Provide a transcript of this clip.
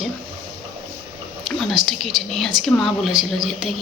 আনাজটা কেটে নিয়ে আজকে মা বলেছিল যেতে।